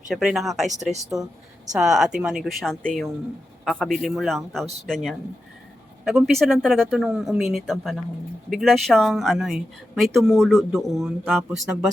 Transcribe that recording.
Syempre nakaka-stress to sa ating mga negosyante yung kakabili mo lang tapos ganyan. Nag-umpisa lang talaga to nung uminit ang panahon. Bigla siyang ano eh, may tumulo doon tapos nagbasa.